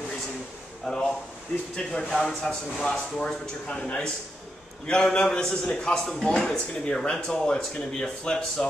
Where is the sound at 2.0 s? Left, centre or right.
Centre.